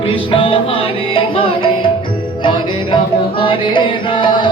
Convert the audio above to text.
Krishna Hare Hare, Hare Ram Hare Ram.